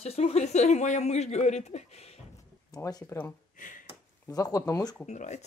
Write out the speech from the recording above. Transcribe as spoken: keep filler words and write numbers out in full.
Все смотрит, смотри, моя мышь, говорит. Васе прям заход на мышку. Нравится.